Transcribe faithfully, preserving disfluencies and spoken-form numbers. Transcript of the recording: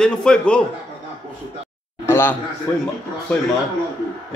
Não foi gol. Olha lá, foi mal. Foi mal.